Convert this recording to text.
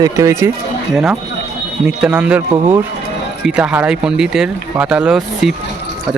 দেখতে পেয়েছি, নাও নিত্যানন্দের প্রভুর পিতা হারাই পণ্ডিতের পাতাল শিব। আচ্ছা।